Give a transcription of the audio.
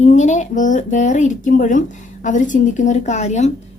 ഇങ്ങനെ വേറെ ഇരിക്കുമ്പോഴും അവർ ചിന്തിക്കുന്ന ഒരു കാര്യം,